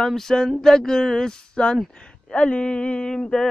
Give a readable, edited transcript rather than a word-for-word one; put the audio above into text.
سن ده قیرسان. الیمده.